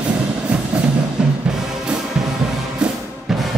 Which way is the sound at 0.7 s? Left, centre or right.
Centre.